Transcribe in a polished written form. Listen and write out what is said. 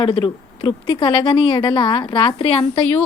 తృప్తి కలగని ఎడల రాత్రి అంతయు.